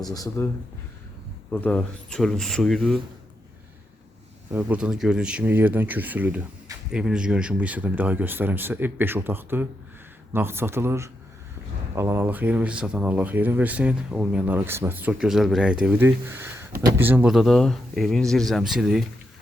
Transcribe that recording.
Darvazasıdır. Burada çölün suyudur. Və burada da gördüyünüz kimi yerdən kürsülüdür. Evin üz görünüşünü bu hissədən bir daha göstərim sizə. Ev 5 otaqdır. Nağd satılır. Alan Allah xeyir versin, satan Allah xeyrin versin. Olmayanlara qismət. Çox gözəl bir həyət evidir. Və bizim burada da evin zirzəmisidir.